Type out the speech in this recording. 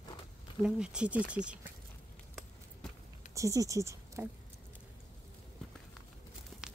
렁아, 지지, 지지. 지지, 지지. 빨리.